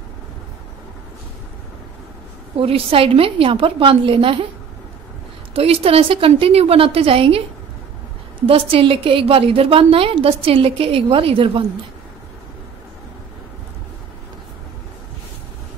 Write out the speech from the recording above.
और इस साइड में यहाँ पर बांध लेना है। तो इस तरह से कंटिन्यू बनाते जाएंगे। 10 चेन लेके एक बार इधर बांधना है, 10 चेन लेके एक बार इधर बांधना है।